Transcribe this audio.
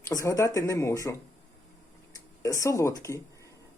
Згадати не можу. Солодкі.